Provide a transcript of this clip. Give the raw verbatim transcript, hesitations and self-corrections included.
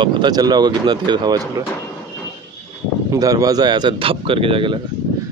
पता चल रहा होगा कितना तेज़ हवा चल रहा है। दरवाज़ा ऐसा धप करके जाके लगा।